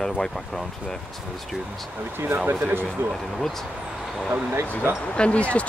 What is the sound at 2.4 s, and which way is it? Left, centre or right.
Speech, right.